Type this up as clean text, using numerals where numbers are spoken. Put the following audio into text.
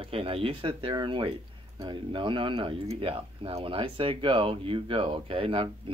Okay, now you sit there and wait. No, no, no, no. You, yeah. Now when I say go, you go. Okay. Now.